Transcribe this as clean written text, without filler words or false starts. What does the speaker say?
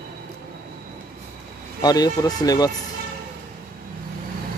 और ये पूरा सिलेबस।